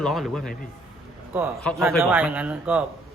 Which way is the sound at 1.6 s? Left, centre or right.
Centre.